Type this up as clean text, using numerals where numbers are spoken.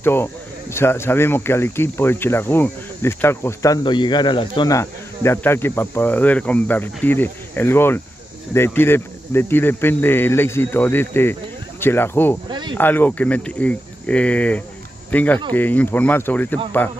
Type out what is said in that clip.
Sabemos que al equipo de Xelajú le está costando llegar a la zona de ataque para poder convertir el gol. De ti depende el éxito de este Xelajú. Algo que me tengas que informar sobre este.